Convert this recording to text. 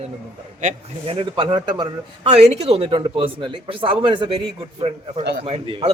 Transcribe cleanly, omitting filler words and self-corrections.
ഞാനൊന്നും പറയും. ഞാനിത് പലവട്ടം പറഞ്ഞു. എനിക്ക് തോന്നിയിട്ടുണ്ട് പേഴ്സണലി. പക്ഷെ Sabumon is a very good friend of mine.